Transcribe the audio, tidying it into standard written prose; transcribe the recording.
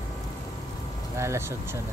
Alas 8 na.